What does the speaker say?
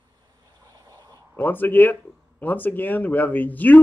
Once again, we have a U.